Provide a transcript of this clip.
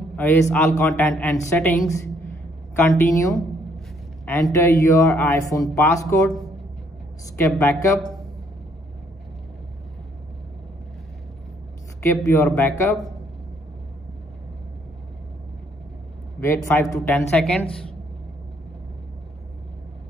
Erase all content and settings. Continue. Enter your iPhone passcode. Skip backup. Skip your backup. Wait 5 to 10 seconds.